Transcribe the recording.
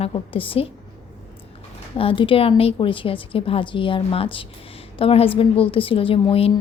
করতেছি। দুইটা রান্নাই করেছি আজকে, ভাজি আর মাছ। তো আমার হাজব্যান্ড বলতেছিল যে মঈন।